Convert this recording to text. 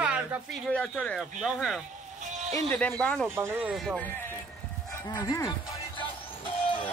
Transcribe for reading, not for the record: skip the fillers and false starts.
I feed you today. Down here. Into them gone up on the road or something.